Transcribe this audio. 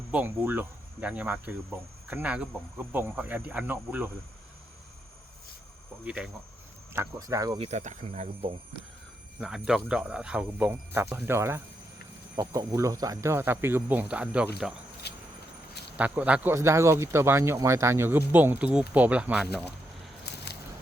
Rebung buluh, jange make rebung. Kena rebung, rebung hok jadi anok buluh tu. Pok gi tengok. Takut sedaro kito tak kena rebung. Nak ado ke dok tak tahu rebung. Tapi ado lah. Pokok buluh tu ado, tapi rebung tu ado ke dok. Takut-takut sedaro kito banyok mai tanyo, rebung tu rupo belah mano.